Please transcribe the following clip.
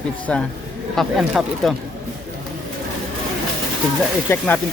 Pizza. Half and half ito. I-check natin.